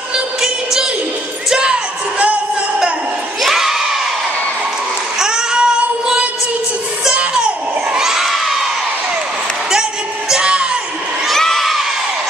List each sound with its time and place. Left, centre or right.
1.5 s music: centre
3.4 s crowd: centre
5.2 s child singing: centre
7.2 s children shouting: centre
10.3 s music: centre
11.2 s a sound: centre